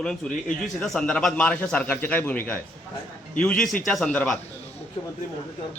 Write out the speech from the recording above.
सुरू. UGCच्या संदर्भात महाराष्ट्र सरकारची काय भूमिका आहे UGCच्या संदर्भात? मुख्यमंत्री महोदय त्यावर.